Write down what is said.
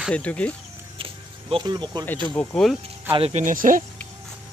এইটো কি? বকুল, বকুল। এইটো বকুল। আৰু এইপিনে আছে।